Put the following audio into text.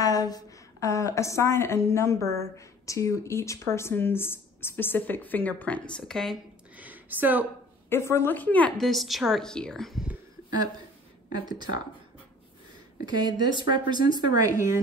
Have assigned a number to each person's specific fingerprints, okay? So if we're looking at this chart here, up at the top, okay, this represents the right hand.